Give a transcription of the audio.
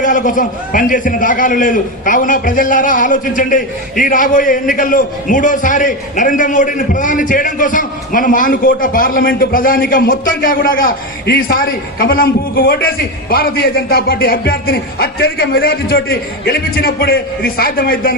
కోసం పనిచేసిన దాఖలు లేదు. కావున ప్రజలారా ఆలోచించండి. ఈ రాబోయే ఎన్నికల్లో మూడోసారి నరేంద్ర మోడీని ప్రధాని చేయడం కోసం మన మానుకోట పార్లమెంటు ప్రజానీకం మొత్తం కాకుండా ఈసారి కమలం పువ్వుకు ఓటేసి భారతీయ జనతా పార్టీ అభ్యర్థిని అత్యధిక మెజార్టీ తోటి గెలిపించినప్పుడే ఇది సాధ్యమైందని.